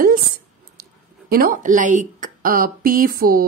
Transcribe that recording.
You know, like P4.